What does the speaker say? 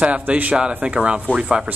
Half, they shot, I think, around 45%